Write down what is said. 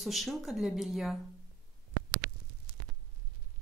Сушилка для белья.